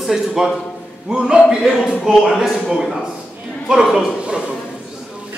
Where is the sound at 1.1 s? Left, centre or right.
Centre.